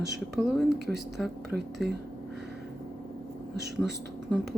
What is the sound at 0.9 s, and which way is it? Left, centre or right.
Speech, centre.